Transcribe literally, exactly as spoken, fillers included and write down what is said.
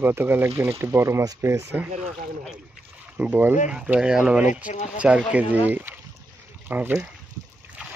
গতকাল একজন একটি বড় মাছ পেয়েছে, বল প্রায় আনুমানিক চার কেজি হবে।